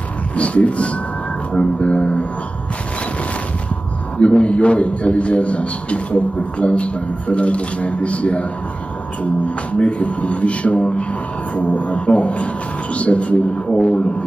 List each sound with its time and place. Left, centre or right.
0.4 s a man's voice: left
4.2 s a man's voice: left